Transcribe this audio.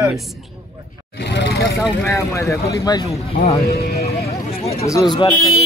يسر. معاهم هذا قول لي ما يجوا. زوز بارك.